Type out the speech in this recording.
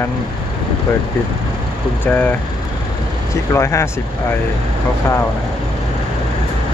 เปิดปิดกุญแจ คลิก 150i คร่าวๆนะครับ